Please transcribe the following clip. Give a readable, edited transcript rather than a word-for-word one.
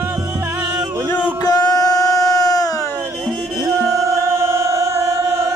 Unyuka.